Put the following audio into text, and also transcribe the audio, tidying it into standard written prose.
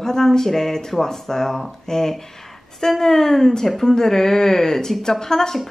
화장실에 들어왔어요. 네, 쓰는 제품들을 직접 하나씩.